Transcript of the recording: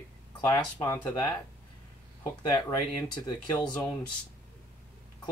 Clasp onto that, hook that right into the Killzone.